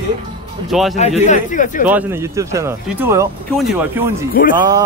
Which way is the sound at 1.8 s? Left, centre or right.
Centre.